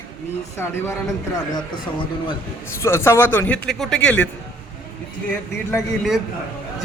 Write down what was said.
मी 12:30 नंतर आलो, आता 2:15 वाजले. 2:15. इथली कुठे गेलीत? इथले 1:30ला गेले.